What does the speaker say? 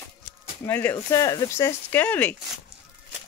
My little turtle obsessed girly.